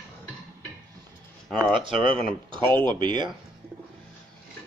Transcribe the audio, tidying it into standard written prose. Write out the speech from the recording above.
Alright, so we're having a cola beer.